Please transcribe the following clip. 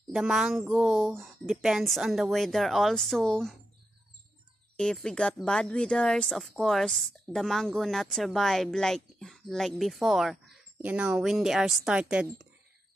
The mango depends on the weather also. If we got bad weathers, of course, the mango not survive like before. You know, when they are started.